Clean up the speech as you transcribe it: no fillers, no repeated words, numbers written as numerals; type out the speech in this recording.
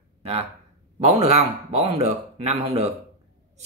Đó. 4 được không? 4 không được, 5 không được.